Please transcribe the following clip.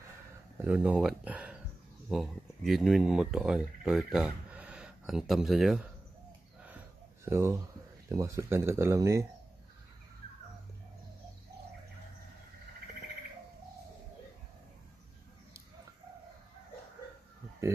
I don't know what. Oh, genuine motor oil Toyota. Hantam saja. So kita masukkan dekat dalam ni. Okay.